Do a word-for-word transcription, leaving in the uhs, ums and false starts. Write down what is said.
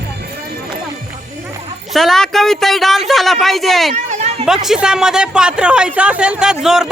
चला कविताई, डान्स झाला पाहिजे. बक्षिसामध्ये पात्र व्हायचं असेल तर जोरदार.